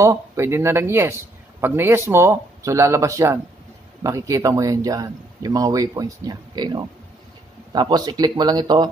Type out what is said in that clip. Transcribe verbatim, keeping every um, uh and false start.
Pwede na rin yes. Pag na-yes mo, so lalabas yan. Makikita mo yan dyan, yung mga waypoints niya. Okay, no? Tapos, i-click mo lang ito.